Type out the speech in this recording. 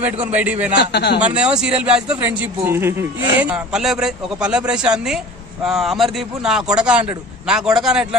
పెట్టుకుని బయటికి పోయినా, మనదేమో సీరియల్ బ్యాచ్ తో ఫ్రెండ్షిప్. ఒక పల్లవి ప్రశాంత్ అమర్దీప్ నా కొడక అంటాడు. నా కొడక అని ఎట్లా?